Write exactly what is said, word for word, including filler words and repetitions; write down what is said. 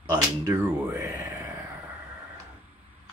Underwear.